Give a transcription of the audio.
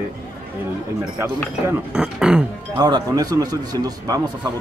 El mercado mexicano. Ahora, con eso no estoy diciendo vamos a sabotear.